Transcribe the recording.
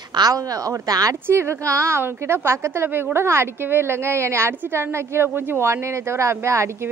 அவங்க ஒருத்தன் அடிச்சிட்டு இருக்கான், அவன்கிட்ட பக்கத்தில் போய் கூட நான் அடிக்கவே இல்லைங்க. என்னை அடிச்சிட்டான்னு நான் கீழே குனிஞ்சு ஓடினேனே தவிர அவன் போய் அடிக்கவே.